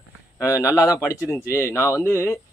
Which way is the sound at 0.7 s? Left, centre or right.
Left.